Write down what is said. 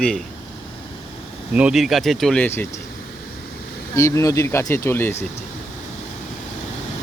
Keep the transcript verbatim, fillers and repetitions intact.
নদীর কাছে চলে এসেছি, ইব নদীর কাছে চলে এসেছি।